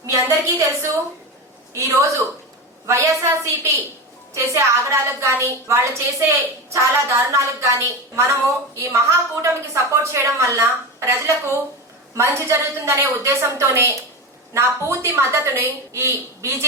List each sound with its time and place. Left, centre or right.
0.1 s a woman's voice: right
9.4 s a woman's voice: right